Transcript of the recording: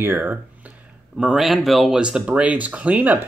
Year, Maranville was the Braves' cleanup